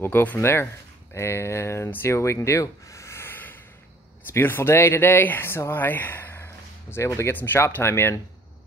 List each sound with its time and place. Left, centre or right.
0.0 s speech: left